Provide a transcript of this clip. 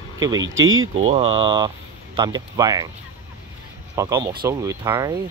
Cái vị trí của tam giác vàng và có một số người Thái.